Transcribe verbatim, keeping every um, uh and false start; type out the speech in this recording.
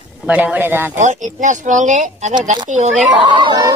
बड़े बड़े दांत। और इतना स्ट्रॉन्ग है, अगर गलती हो गई।